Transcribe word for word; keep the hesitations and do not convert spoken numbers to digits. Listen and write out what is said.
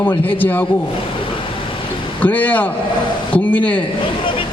해제하고 그래야 국민의.